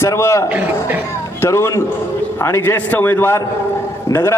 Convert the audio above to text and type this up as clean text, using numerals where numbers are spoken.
सर्व तरुण आणि ज्येष्ठ उमेदवार नगर.